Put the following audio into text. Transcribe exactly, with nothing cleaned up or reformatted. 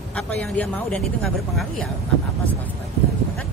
Apa yang dia mau dan itu nggak berpengaruh ya nggak apa-apa, suka-suka dia. Cuma kan.